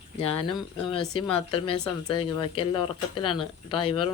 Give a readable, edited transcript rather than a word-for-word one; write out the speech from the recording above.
ഞാനും മേഴ്സിയും മാത്രമേ സംസാരിക്കൂ, ബാക്കിയെല്ലാം ഉറക്കത്തിലാണ്. ഡ്രൈവർ.